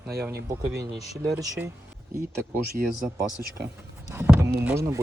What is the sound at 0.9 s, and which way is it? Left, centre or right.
Speech, centre.